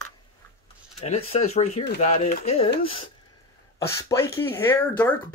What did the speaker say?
And it says right here that it is a spiky hair dark